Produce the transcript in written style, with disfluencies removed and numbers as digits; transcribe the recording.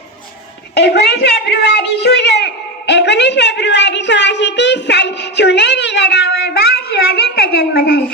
19 February 1630 साली शिवनेरी गडावर बाळ शिवाजींचा जन्म झाला.